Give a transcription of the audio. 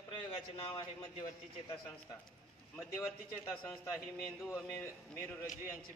प्रयोगाचे नाव आहे मध्यवर्ती चेतासंस्था. मध्यवर्ती चेतासंस्था ही मेंदू व मेरुरज्जू यांची.